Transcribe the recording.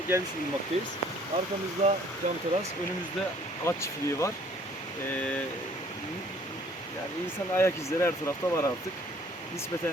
Gelmiş bulunmaktayız. Arkamızda cam teras, önümüzde at çiftliği var. Yani insan ayak izleri her tarafta var artık. Nispeten.